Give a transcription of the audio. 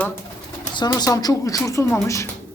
Sanırsam çok uçurtulmamış.